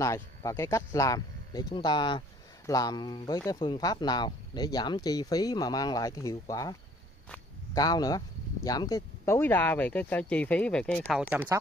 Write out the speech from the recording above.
Này và cái cách làm để chúng ta làm với cái phương pháp nào để giảm chi phí mà mang lại cái hiệu quả cao nữa, giảm cái tối đa về cái chi phí về cái khâu chăm sóc.